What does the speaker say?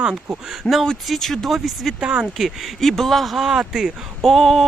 На оці чудові світанки і благати. О,